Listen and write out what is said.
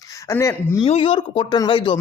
અને New York cotton વાયદો.